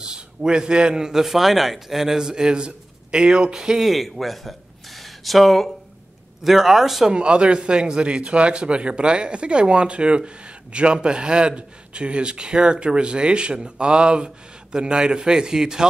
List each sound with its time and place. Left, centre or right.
0.0 s a man's voice: centre
1.2 s a man's voice: centre
3.8 s a man's voice: centre
7.1 s a man's voice: right